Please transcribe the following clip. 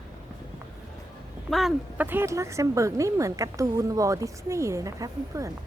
บ้านประเทศลักเซมเบิร์กนี่เหมือนการ์ตูนวอลต์ดิสนีย์เลยนะคะเพื่อนๆ